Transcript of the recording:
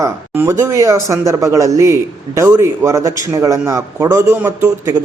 ಮದುವೆಯ ಸಂದರ್ಭಗಳಲ್ಲಿ ಡೌರಿ ವರದಕ್ಷಿಣೆಗಳನ್ನು ಕೊಡೋದು ಮತ್ತು ತೆಗೆದು.